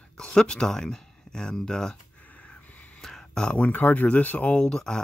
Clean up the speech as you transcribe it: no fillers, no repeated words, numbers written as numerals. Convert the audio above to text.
Klipstein. And when cards are this old,